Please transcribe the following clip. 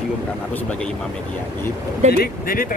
Karena aku sebagai imamnya dia gitu. Jadi.